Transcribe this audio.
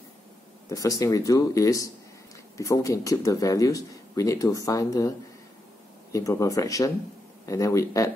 The first thing we do is, before we can cube the values, we need to find the improper fraction, and then we add